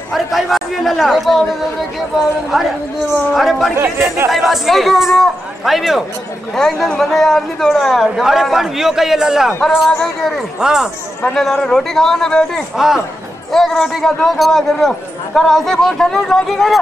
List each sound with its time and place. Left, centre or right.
0.1 s a man's voice: centre
2.5 s a man's voice: centre
3.7 s speech: right
4.3 s a man's voice: centre
6.5 s a man's voice: centre
10.6 s speech: centre
11.3 s a man's voice: centre
12.7 s a man's voice: centre